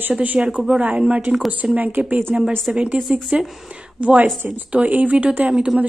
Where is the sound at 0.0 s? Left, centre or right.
Right.